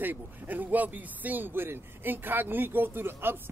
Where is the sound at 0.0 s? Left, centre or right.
Right.